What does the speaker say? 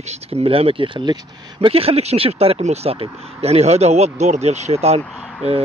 تكملها، ما كيخليكش تمشي في الطريق المستقيم. يعني هذا هو الدور ديال الشيطان.